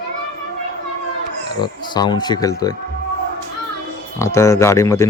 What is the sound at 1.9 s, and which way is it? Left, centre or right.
Speech, centre.